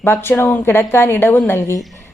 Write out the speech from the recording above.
ഭക്ഷണവും കിടക്കാനിടവും നൽകി.